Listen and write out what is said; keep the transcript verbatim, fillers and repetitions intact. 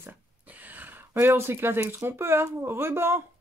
Ça. Oui, on s'éclate avec ce qu'on peut, hein. Ruban.